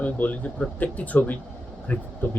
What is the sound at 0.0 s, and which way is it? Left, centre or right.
Speech, left.